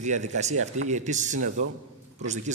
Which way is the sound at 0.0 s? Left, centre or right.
Right.